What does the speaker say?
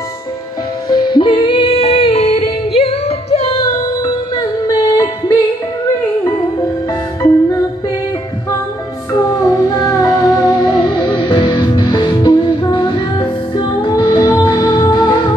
Leading you down and make me real when I become so loud without a soul.